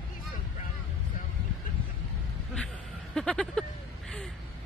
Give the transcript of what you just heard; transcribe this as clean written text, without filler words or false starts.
He's so proud of himself.